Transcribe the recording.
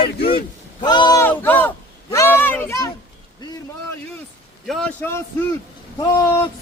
Gün kavga. Her yer. 1 Mayıs yaşasın. Taksim.